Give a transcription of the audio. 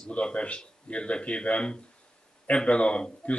Budapest érdekében. Ebben a